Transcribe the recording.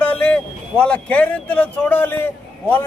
వాళ్ళ కేరింతలు చూడాలి, వాళ్ళ.